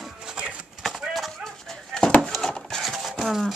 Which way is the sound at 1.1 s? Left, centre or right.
Centre.